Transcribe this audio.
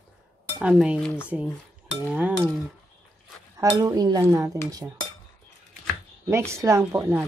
Amazing. Ayan. Haluin lang natin siya. Mix lang po natin.